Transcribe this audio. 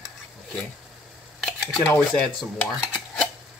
Okay. I can always add some more.